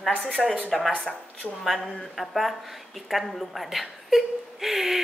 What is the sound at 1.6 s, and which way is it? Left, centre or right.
Speech, centre.